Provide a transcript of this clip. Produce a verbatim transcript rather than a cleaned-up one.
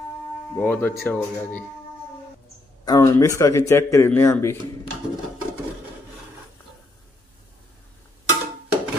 बहुत अच्छा हो गया जी। हुण मिक्स करके चेक करने आं भी।